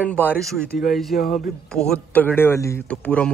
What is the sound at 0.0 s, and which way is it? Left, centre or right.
Speech, centre.